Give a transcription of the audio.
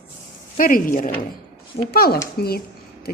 Перевірили. Упало? Ні.